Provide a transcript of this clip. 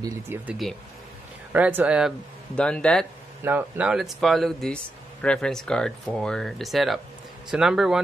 Of the game. Alright, so I have done that. Now let's follow this reference card for the setup. So number one.